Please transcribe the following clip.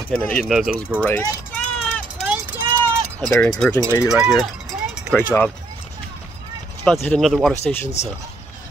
And eating those, it was great. A very encouraging lady right here. Great job. About to hit another water station, so.